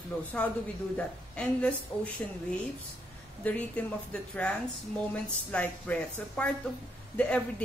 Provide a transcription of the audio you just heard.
Flow. So how do we do that? Endless ocean waves, the rhythm of the trance, moments like breath. So part of the everyday.